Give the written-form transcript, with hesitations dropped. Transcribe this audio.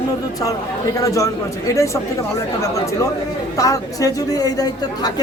Sir এখানে join করেছে, এটাই সব থেকে ভালো একটা ব্যাপার ছিল। সে যদি এই দায়িত্বে থাকে।